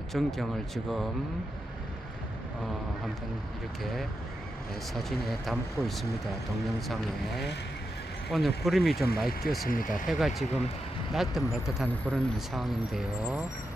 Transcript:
전경을 지금 한번 이렇게 사진에 담고 있습니다. 동영상에. 오늘 구름이 좀 많이 끼었습니다. 해가 지금 날듯 말듯한 그런 상황인데요.